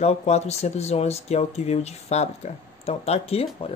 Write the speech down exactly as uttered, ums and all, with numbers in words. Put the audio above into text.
Para o quatrocentos e onze, que é o que veio de fábrica. Então tá aqui, olha.